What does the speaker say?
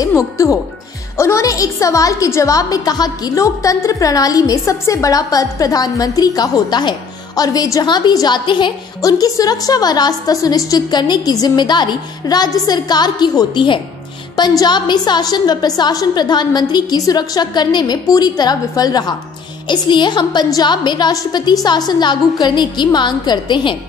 मुक्त हो। उन्होंने एक सवाल के जवाब में कहा कि लोकतंत्र प्रणाली में सबसे बड़ा पद प्रधानमंत्री का होता है और वे जहां भी जाते हैं उनकी सुरक्षा व रास्ता सुनिश्चित करने की जिम्मेदारी राज्य सरकार की होती है। पंजाब में शासन व प्रशासन प्रधानमंत्री की सुरक्षा करने में पूरी तरह विफल रहा, इसलिए हम पंजाब में राष्ट्रपति शासन लागू करने की मांग करते हैं।